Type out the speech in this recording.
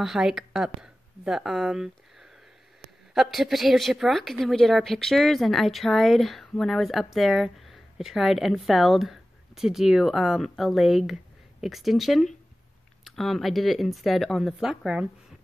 Hike up the up to Potato Chip Rock, and then we did our pictures, and I tried, when I was up there, I tried and failed to do a leg extension. I did it instead on the flat ground.